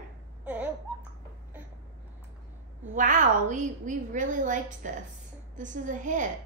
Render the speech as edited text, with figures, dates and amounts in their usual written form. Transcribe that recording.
Wow, we really liked this. This is a hit.